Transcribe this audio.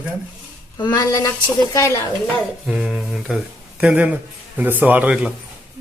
మళ్ళీ నాకు చిక్కుడుకాయలా ఉంది అది. ఉంటుంది. తిను తిను, నేను తెస్తా వాటర్ ఇట్లా.